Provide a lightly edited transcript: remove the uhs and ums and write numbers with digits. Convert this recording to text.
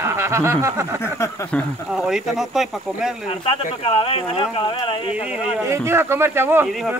Ahorita no estoy para comerle. Hartate tu calavera, salió calavera ahí. Y dije yo, ¿Y qué iba a comerte a vos? Y dijo.